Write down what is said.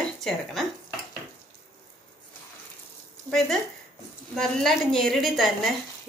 ചേർക്കണം. അപ്പോൾ ഇത് നല്ലതായിട്ട് ഞെരടി തന്നെ.